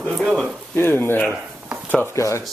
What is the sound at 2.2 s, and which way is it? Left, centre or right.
Speech, left.